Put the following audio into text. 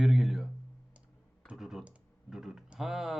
Geliyor. Dur dur dur dur. Ha.